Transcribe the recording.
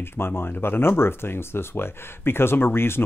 My mind about a number of things this way because I'm a reasonable.